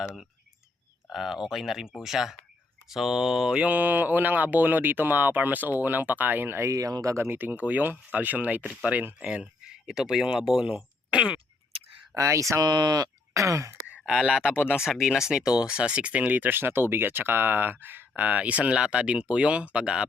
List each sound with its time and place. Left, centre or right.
1.1 s speech: centre; by 6.7 s right
6.7 s speech: right
7.3 s speech: right
12.1 s speech: right
13.3 s throat clearing: right
14.2 s speech: centre
14.5 s speech: left
14.8 s speech: centre